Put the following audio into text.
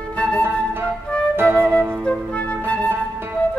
(no speech)